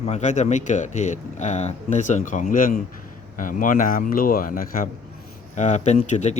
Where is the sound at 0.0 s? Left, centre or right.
Left.